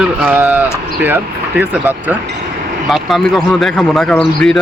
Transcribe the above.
Pair, ঠিক আছে, বাচ্চা। বাপ্পা আমি কখনো দেখাবো না, কারণ ব্রিডার।